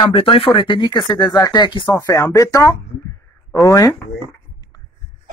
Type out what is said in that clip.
En béton, il faut retenir que c'est des haltères qui sont faits en béton. Oui. Oui.